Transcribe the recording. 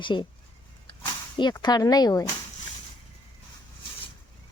છે, એક થડ નહીં હોય.